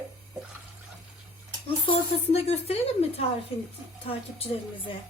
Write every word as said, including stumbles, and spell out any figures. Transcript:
Rus salatasını da gösterelim mi tarifini takipçilerimize?